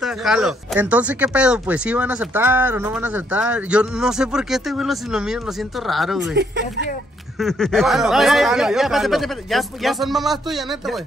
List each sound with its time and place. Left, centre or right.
0.0 s speech: centre
6.3 s speech: right
7.3 s speech: centre